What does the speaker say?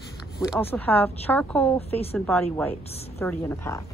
We also have charcoal face and body wipes, 30 in a pack.